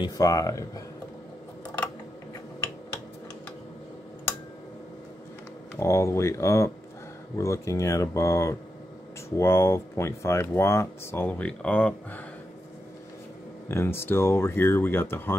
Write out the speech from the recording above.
25. All the way up, we're looking at about 12.5 watts all the way up. And still over here we got the